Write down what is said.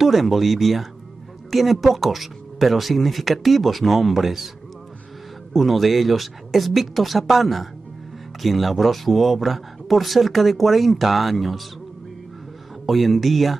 En Bolivia tiene pocos, pero significativos nombres. Uno de ellos es Víctor Zapana, quien labró su obra por cerca de 40 años. Hoy en día